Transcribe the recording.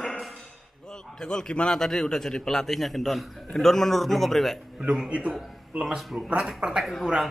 Degol gimana tadi udah jadi pelatihnya Gendon? Gendon menurutmu kepriwe? Belum, itu lemes bro. Praktek-praktek kurang.